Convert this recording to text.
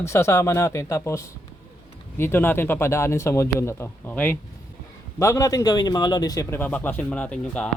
Sasama natin, tapos dito natin papadaanin sa module na to. Okay? Bago natin gawin yung mga lodi, siyempre babaklasin muna natin yung kaha.